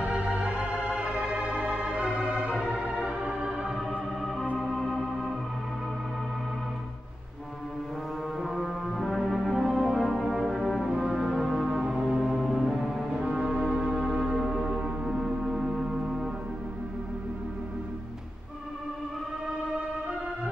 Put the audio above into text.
(no speech)